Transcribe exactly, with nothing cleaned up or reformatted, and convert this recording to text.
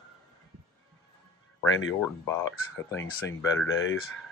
Randy Orton box. That thing's seen better days.